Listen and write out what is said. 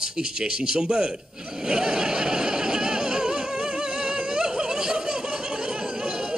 He's chasing some bird.